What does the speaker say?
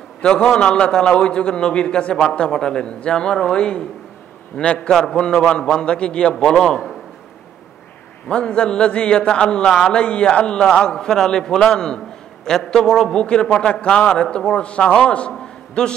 তখন আল্লাহ তাআলা ওই যুগের নবীর কাছে বার্তা পাঠালেন যে আমার ওই নেককার পুণ্যবান বান্দাকে গিয়া বলো, মানজাল্লাযী ইয়াতাআল্লা আলাইয়া আল্লাহ আগফির আলি ফুলান, এত বড় বুকের পাটা কার, এত বড় সাহস,